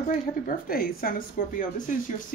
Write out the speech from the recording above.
Happy birthday, Sign of Scorpio. This is your